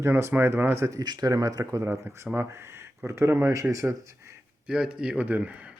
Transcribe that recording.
У нас має 12,4 метра квадратних. Сама квартира має 65,1.